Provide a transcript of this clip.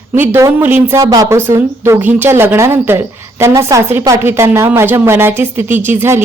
मी दोन मुलींचा बाप असून दोघींच्या लग्नानंतर त्यांना सासरी पाठविताना माझ्या मनाची स्थिती जी झाली.